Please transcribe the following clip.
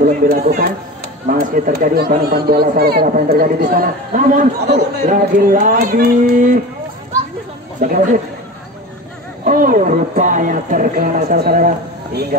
Belum dilakukan, masih terjadi umpan-umpan bola saudara, apa yang terjadi di sana. Namun lagi-lagi bagaimana? Oh, rupanya terkena saudara hingga.